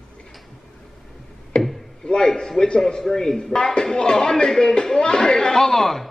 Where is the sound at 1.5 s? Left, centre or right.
Left.